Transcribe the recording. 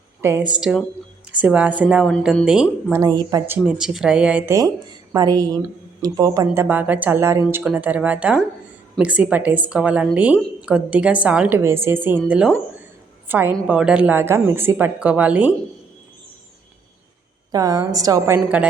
Taste, సువాసన ఉంటుంది మన ఈ పచ్చిమిర్చి ఫ్రై అయితే. మరి ఈ పోపు అంతా బాగా చల్లారించుకున్న తర్వాత మిక్సీ పట్టేసుకోవాలండి. కొద్దిగా సాల్ట్ వేసేసి ఇందులో ఫైన్ పౌడర్ లాగా మిక్సీ పట్టుకోవాలి. స్టవ్ పైన కడాయి.